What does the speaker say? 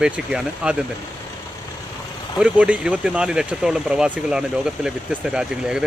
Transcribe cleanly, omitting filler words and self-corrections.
അപേക്ഷിക്കുകയാണ്. ആദ്യം തന്നെ 1 കോടി 24 ലക്ഷത്തോളം പ്രവാസികളാണ് ലോകത്തിലെ വ്യത്യസ്ത രാജ്യങ്ങളിൽ.